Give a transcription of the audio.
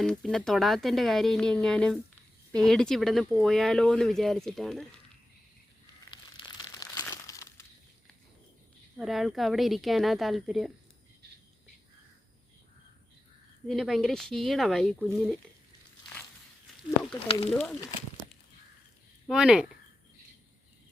പിന്നെ തൊടാത്തതിന്റെ കാര്യം ഇനി എങ്ങാനും പേടിച്ച് ഇവിടെ നിന്ന് പോയാലോ എന്ന് വിചാരിച്ചിട്ടാണ്. ഒരാൾക്ക് അവിടെ ഇരിക്കാനാ താല്പര്യം. ഇതിന് ഭയങ്കര ക്ഷീണമായി കുഞ്ഞിന്. നോക്കട്ടെ എന്തുവാന്ന്. മോനെ.